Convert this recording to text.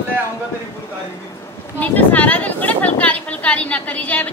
ले आऊंगा तेरी फुलकारी भी। नहीं तो सारा दिन कुड़े फुलकारी फुलकारी ना करी जाए।